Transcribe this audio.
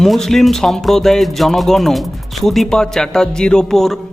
মুসলিম সম্প্রদায়ের জনগণও সুদীপা চ্যাটার্জির ওপর